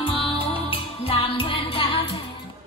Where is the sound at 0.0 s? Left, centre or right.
Left.